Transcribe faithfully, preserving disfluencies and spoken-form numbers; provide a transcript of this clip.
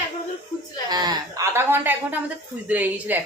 হ্যাঁ, আধা ঘন্টা এক ঘন্টা আমাদের খুঁজতে লেগে গেছিলো।